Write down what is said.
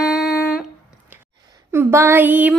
बाई.